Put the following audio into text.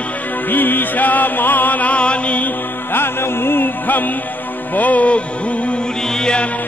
বিশমানানি ধনমুখম বভূরিয়।